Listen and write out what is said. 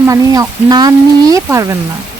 মানে না নিয়ে পারবেন না।